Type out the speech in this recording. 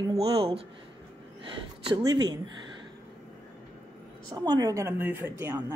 World to live in. So I wonder I'm going to move her down.